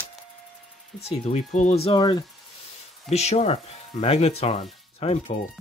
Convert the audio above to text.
Let's see, do we pull a Zard? Bisharp, Magneton, Tympole,